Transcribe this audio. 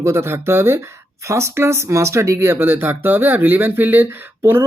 যোগ্যতা থাকতে হবে। First class master degree আপনাদের থাকতে হবে, আর রিলিভেন্ট ফিল্ডের 15।